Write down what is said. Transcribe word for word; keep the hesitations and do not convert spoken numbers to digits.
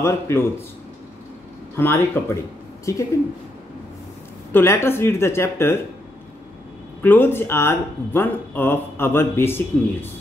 Our clothes, हमारे कपड़े, ठीक है कि नहीं? तो let us read the chapter. Clothes are one of our basic needs.